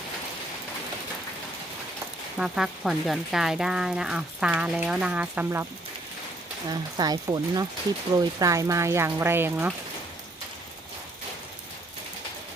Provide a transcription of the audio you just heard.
มาพักผ่อนหย่อนกายได้นะอ้าวซาแล้วนะคะสำหรับ สายฝนเนาะที่โปรยปลายมาอย่างแรงเนาะ